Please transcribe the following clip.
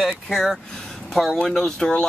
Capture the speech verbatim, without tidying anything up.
Back here, power windows, door